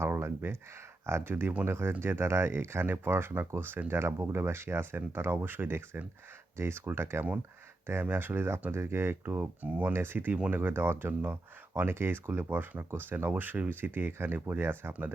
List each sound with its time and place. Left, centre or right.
0.0 s a sound: right
1.0 s speech: right
1.6 s speech: right
1.9 s speech: right
9.6 s speech: right
9.9 s speech: right